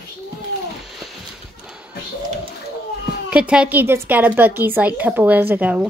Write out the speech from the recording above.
Kentucky just got a Buccees like a couple years ago.